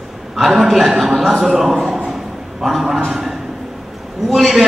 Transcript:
அது மட்டும் இல்லை, நம்ம எல்லாம் சொல்றோம் பணம் பணம், கூலி.